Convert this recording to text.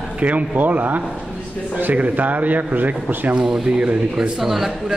Che è un po' la segretaria, cos'è che possiamo dire di questo? Sono la